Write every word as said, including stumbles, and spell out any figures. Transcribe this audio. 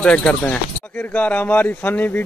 Take करते हैं। आखिरकार हमारी फनी।